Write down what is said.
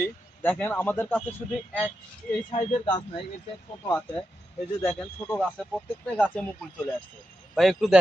দেখেন আমাদের কাছে শুধু এক এই সাইজের গাছ নাই, এর চেয়ে ছোট আছে। এই যে দেখেন ছোট গাছে প্রত্যেকটা গাছে মুকুল চলে আসছে। ভাই একটু।